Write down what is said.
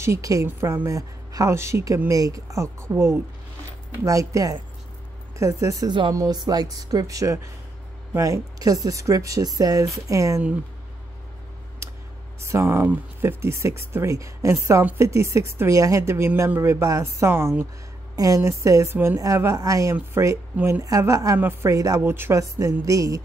She came from and how she could make a quote like that. Because this is almost like scripture, right? Because the scripture says in Psalm 56:3. In Psalm 56:3, I had to remember it by a song. And it says, whenever I'm afraid, I will trust in thee.